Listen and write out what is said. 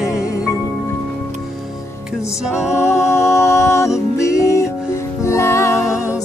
'Cause all of me loves.